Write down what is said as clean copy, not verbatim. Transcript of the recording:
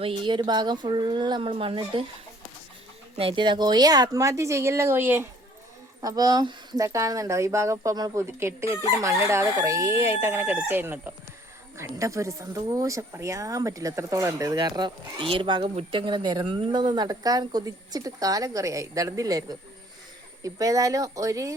അപ്പോൾ ഈ ഒരു ഭാഗം ഫുള്ള് നമ്മൾ മണ്ണിട്ട് നെറ്റിയതാ. കോഴിയെ ആത്മഹത്യ ചെയ്യല്ല കോഴിയെ. അപ്പോൾ ഇതാ കാണുന്നുണ്ടോ ഈ ഭാഗം ഇപ്പോൾ നമ്മൾ കെട്ടിയിട്ട് മണ്ണിടാതെ കുറേ ആയിട്ട് അങ്ങനെ കിടക്കായിരുന്നു കേട്ടോ. കണ്ടപ്പോൾ ഒരു സന്തോഷം പറയാൻ പറ്റില്ല എത്രത്തോളം ഉണ്ട് ഇത്. കാരണം ഈ ഒരു ഭാഗം മുറ്റം ഇങ്ങനെ നിരന്നൊന്ന് നടക്കാൻ കൊതിച്ചിട്ട് കാലം കുറേയായി നടന്നില്ലായിരുന്നു. ഇപ്പം ഏതായാലും ഒരു